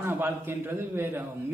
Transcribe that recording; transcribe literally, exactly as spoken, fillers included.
வாழ்க்கைன்றது வேற.